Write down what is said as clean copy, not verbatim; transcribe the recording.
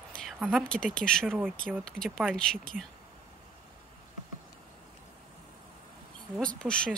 А лапки такие широкие, вот где пальчики. Хвост пушистый.